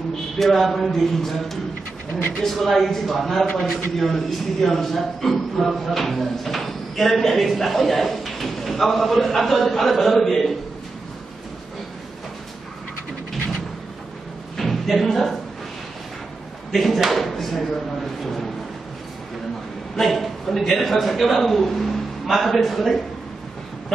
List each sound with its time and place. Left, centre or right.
0.4 s a man's voice: centre
14.6 s a sound: centre
15.0 s a man's voice: centre
16.7 s a man's voice: centre
17.1 s a sound: centre
20.0 s a man's voice: centre